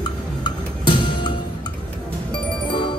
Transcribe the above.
(no speech)